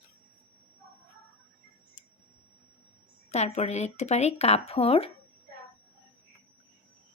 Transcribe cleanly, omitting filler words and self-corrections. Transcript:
তারপরে লিখতে পারি কাপড়।